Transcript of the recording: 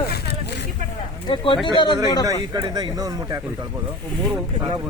ಈ ಕಡೆಯಿಂದ ಇನ್ನೂ ಒಂದು ಮೂಟೆ ಹಾಕೊಂಡು ತಳ್ಬೋದು. ಮೂರು.